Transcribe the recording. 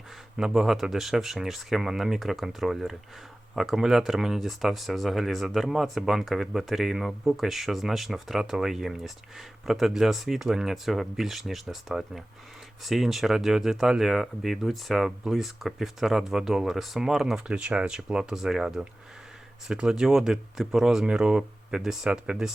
набагато дешевше, ніж схема на мікроконтролері. Акумулятор мені дістався взагалі задарма, це банка від батареї ноутбука, що значно втратила ємність. Проте для освітлення цього більш ніж достатньо. Всі інші радіодеталі обійдуться близько 1,5-2 долари сумарно, включаючи плату заряду. Світлодіоди типу розміру 50-50.